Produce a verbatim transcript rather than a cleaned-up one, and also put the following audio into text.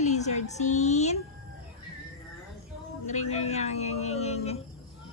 Lizard scene.